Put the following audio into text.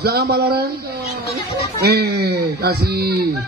Silakan Pak Loren. Kasih.